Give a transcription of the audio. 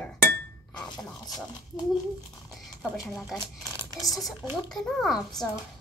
I add them all, so hope it turns out good. This doesn't look enough, so.